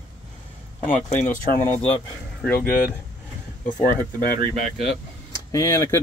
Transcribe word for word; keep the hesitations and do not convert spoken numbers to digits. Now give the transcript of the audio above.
I'm gonna clean those terminals up real good before I hook the battery back up. And I couldn't.